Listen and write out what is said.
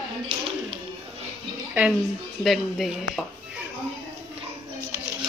And then they.